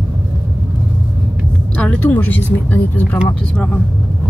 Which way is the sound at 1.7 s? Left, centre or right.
Centre.